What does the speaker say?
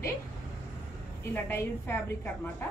ఇలా died fabric అనమాట.